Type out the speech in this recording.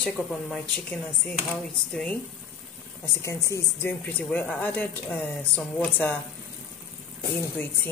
Check up on my chicken and see how it's doing. As you can see, it's doing pretty well. I added some water in between.